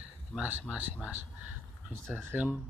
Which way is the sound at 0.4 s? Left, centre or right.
Right.